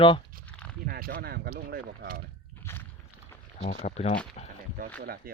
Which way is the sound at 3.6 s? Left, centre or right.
Left.